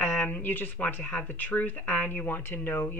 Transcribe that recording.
You just want to have the truth and you want to know.